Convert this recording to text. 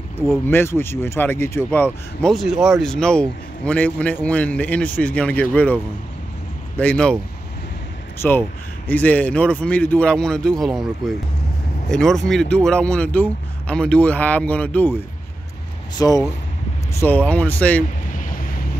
Will mess with you and try to get you up out. Most of these artists know when the industry is gonna get rid of them. They know. So he said, in order for me to do what I want to do, hold on real quick. In order for me to do what I want to do, I'm gonna do it how I'm gonna do it. So I want to say,